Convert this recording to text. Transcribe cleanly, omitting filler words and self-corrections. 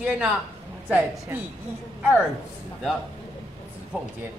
间呢，在第一、二指的指缝间。